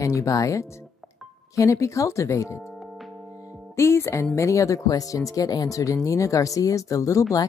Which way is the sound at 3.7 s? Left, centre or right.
Left.